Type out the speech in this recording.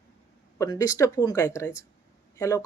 पण डिस्टर्ब होऊन काय करायचं? ह्या लोक.